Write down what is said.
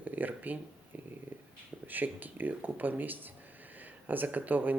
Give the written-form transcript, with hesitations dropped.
Ірпінь, і ще купа місць закатовані.